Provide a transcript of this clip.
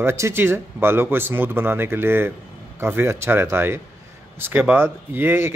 और अच्छी चीज़ है, बालों को स्मूथ बनाने के लिए काफ़ी अच्छा रहता है ये। उसके बाद ये एक